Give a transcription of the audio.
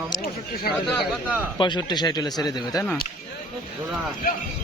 65-60 হলে ছেড়ে দেবে, তাই না?